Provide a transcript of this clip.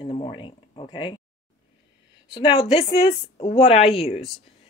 in the morning, okay? So now this is what I use.